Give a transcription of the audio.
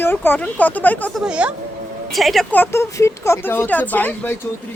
Pure cotton কত by কত ভাইয়া? আচ্ছা, এটা কত ফিট কত ফিট আছে? 22 বাই 34।